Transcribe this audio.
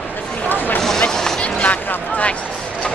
There's too much momentum to knock it off the back.